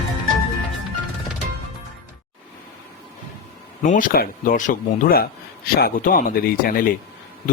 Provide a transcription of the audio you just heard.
নমস্কার দর্শক বন্ধুরা, স্বাগত আমাদের এই চ্যানেলে।